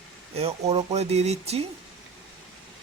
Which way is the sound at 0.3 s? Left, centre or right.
Right.